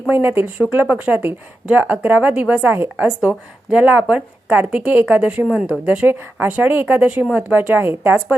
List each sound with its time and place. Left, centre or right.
0.1 s speech: right
3.2 s a woman's voice: centre
5.5 s a woman's voice: centre
6.1 s speech: right